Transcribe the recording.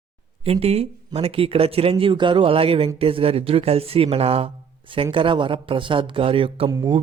ఏంటి మనకి ఇక్కడ చిరంజీవి గారు అలాగే వెంకటేష్ గారు ఇద్దరు కలిసి మన శంకర వరప్రసాద్ గారి యొక్క మూవీ.